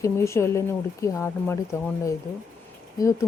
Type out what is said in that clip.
ಮೀಶೋಲ್ಲೇ ಹುಡುಕಿ ಆರ್ಡ್ರ್ ಮಾಡಿ ತೊಗೊಂಡೆ. ಇದು.